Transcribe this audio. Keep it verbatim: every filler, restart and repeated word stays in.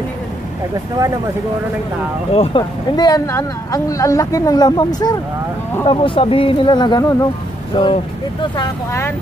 Kagustuhan naman siguro ng tao. Oh, hindi, ang, ang, ang, ang laki ng lamang, sir. Tapos sabihin nila na gano'n, no? So, Dito sa kuan.